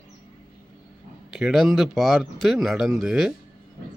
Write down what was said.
கிடந்து பார்த்து நடந்து.